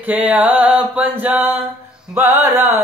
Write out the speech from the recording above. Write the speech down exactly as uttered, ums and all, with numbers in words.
लिखिया पंजा बारां।